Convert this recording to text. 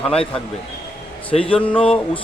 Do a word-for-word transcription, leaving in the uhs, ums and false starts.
থানায় থাকবে, সেই জন্য।